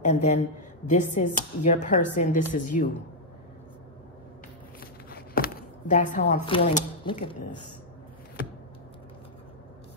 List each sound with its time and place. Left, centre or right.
0.0 s speech: left
5.1 s speech: left